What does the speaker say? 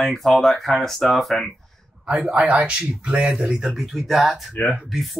Length, all that kind of stuff. And I actually played a little bit with that. Yeah.